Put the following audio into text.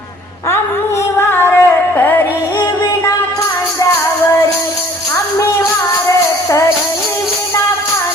आम्ही वारकरी विणा खांद्यावरी, आम्ही वारकरी विणा.